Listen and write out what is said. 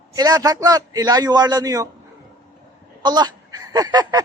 Ela takla at. Ela yuvarlanıyor. Allah.